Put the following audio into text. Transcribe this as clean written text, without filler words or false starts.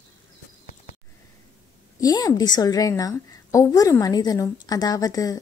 ஏன் அப்படி சொல்கிறேன்னா, ஒவ்வொரு மனிதனும், அதாவது